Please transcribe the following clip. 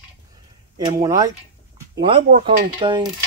And when I work on things,